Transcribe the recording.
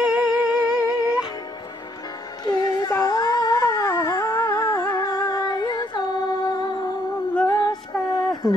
His eye is on the sparrow.